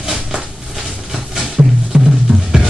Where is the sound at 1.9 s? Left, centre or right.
Right.